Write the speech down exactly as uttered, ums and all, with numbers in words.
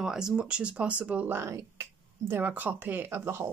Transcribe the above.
As much as possible, like they're a copy of the whole.